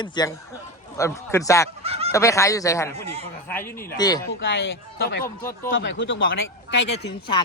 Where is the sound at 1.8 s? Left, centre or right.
Centre.